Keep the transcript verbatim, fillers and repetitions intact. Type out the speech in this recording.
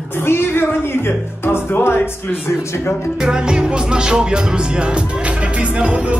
Дві Вероніки! У нас два ексклюзивчика. Вероніку знайшов я, друзья. І пісня буде.